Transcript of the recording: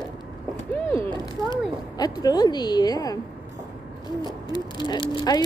Trolley. A trolley, yeah. Are you